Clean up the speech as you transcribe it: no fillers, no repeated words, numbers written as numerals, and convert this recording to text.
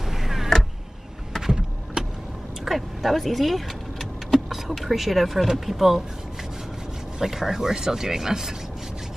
Okay, that was easy. So appreciative for the people like her who are still doing this.